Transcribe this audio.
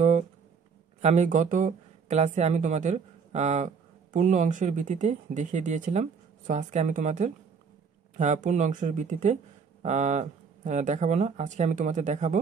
তো আমি গত ক্লাসে আমি তোমাদের পূর্ণ অংশের ভিত্তিতে দেখিয়ে দিয়েছিলাম। সো আজকে আমি তোমাদের পূর্ণ অংশের ভিত্তিতে দেখাবো না, আজকে আমি তোমাদের দেখাবো।